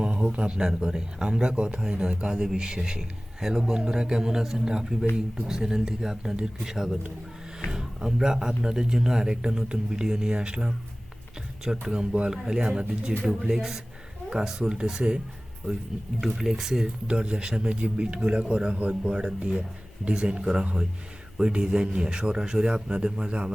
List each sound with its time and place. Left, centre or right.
0.0 s a sound: right
0.5 s a man's voice: centre
16.3 s speech: centre
16.8 s a man's voice: right